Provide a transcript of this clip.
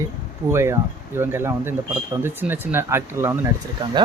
பூவையா இவங்கெல்லாம் வந்து இந்த படத்தில் வந்து சின்ன சின்ன ஆக்டர்லாம் வந்து நடிச்சிருக்காங்க.